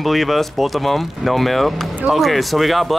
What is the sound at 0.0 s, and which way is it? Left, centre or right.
Speech, centre.